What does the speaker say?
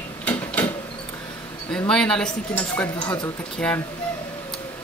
Moje naleśniki na przykład wychodzą takie.